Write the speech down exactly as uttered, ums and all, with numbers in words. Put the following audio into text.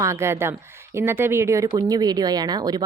സ്വാഗതം. ഇന്നത്തെ വീഡിയോ ഒരു കുഞ്ഞു വീഡിയോയാണ്. ഒരുപാട്.